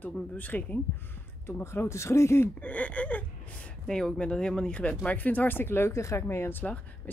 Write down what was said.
Tot mijn beschikking. Tot mijn grote schrikking. Nee hoor, ik ben dat helemaal niet gewend. Maar ik vind het hartstikke leuk, daar ga ik mee aan de slag.